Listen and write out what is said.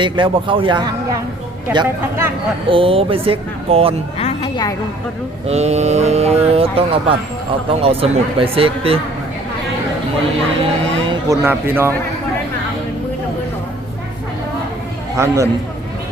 ช็คแล้วบ่เข้ายัง ยัง จะไปทางล่างก่อน โอ้ ไปเช็คก่อน อ่ะ ให้ยายลงก่อนลูก เออ ต้องเอาบัตร ต้องเอาสมุดไปเช็คติ พุ้นนะพี่น้อง ถ้าเงิน